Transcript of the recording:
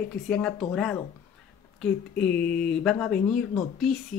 Que se han atorado, que van a venir noticias.